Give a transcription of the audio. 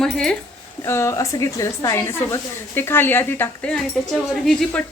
मग हे असं घेतलेलं असतं आईने सोबत, ते खाली आधी टाकते आणि त्याच्यावर ही जी पट्टी.